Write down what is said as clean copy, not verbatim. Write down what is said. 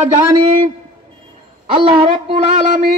জানি আল্লাহ রব্বুল আলামিন।